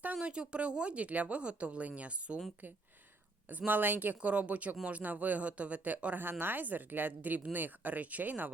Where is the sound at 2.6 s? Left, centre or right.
Right.